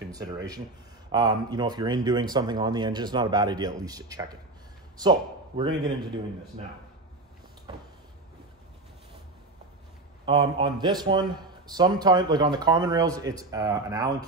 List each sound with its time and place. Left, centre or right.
1.1 s a man's voice: centre
5.6 s a man's voice: centre
10.2 s a man's voice: centre